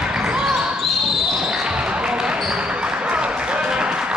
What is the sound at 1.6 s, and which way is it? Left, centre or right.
Basketball bounce, centre.